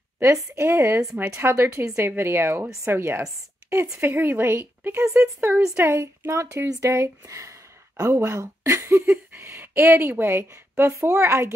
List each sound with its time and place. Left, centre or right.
0.2 s a woman's voice: right